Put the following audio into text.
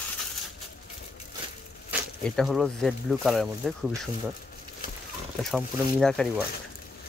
এটা হলো Z blue কালারের মধ্যে, খুবই সুন্দর। এটা সম্পূর্ণ মিনাকারি ওয়ার্ক।